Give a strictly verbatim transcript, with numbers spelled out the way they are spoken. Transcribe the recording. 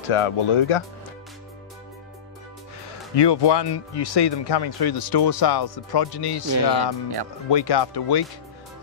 uh, Woolooga. You have won, you see them coming through the store sales, the progenies, Yeah, um, yep. week after week.